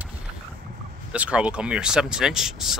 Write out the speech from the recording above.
This car will come with your 17-inch